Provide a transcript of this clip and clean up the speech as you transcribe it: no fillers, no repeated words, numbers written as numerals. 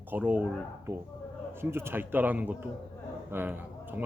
걸어올 또 힘조차 있다라는 것도 정말.